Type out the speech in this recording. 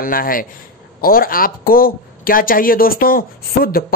है। और आपको क्या चाहिए दोस्तों? शुद्ध।